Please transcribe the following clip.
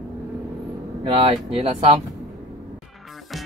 Rồi, vậy là xong.